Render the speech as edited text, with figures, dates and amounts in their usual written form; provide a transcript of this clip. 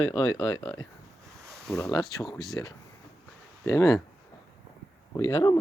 Ay ay ay ay. Buralar çok güzel. Değil mi? O yaramaz.